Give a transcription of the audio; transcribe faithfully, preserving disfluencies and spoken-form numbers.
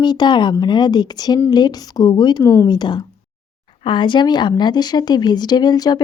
মিতা, আর আপনারা দেখছেন let's cook with Moumita. আজ আমি আপনাদের সাথে ভেজিটেবল চপের।